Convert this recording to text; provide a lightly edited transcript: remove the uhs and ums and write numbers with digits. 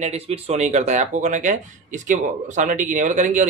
Net speed show नहीं करता है। आपको करना क्या है, इसके सामने टिक इनेबल करेंगे और।